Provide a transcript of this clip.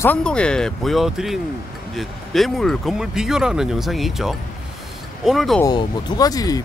산동에 보여드린 이제 매물 건물 비교라는 영상이 있죠. 오늘도 뭐 두 가지.